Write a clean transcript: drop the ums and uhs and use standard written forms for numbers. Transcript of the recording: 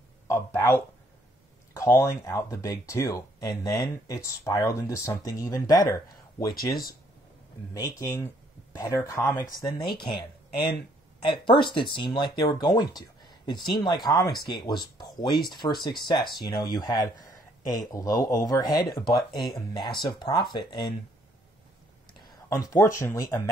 About calling out the big two. And then it spiraled into something even better, which is making better comics than they can. And at first it seemed like they were going to. It seemed like Comicsgate was poised for success. You know, you had a low overhead, but a massive profit. And unfortunately, a